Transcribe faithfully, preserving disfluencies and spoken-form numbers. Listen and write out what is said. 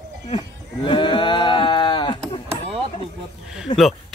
Lah. Luput, luput. Loh.